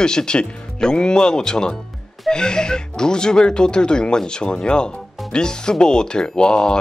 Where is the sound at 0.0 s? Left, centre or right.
Left.